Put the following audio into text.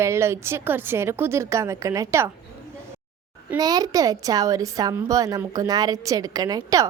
വെള്ളമൊഴിച്ച് കുറച്ച് നേരം കുതിർക്കാൻ വെക്കണം കേട്ടോ. നേരത്തെ വെച്ച ആ ഒരു സംഭവം നമുക്കൊന്ന് അരച്ചെടുക്കണം കേട്ടോ.